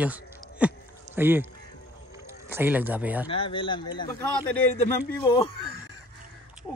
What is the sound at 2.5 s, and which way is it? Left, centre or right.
Speech, centre.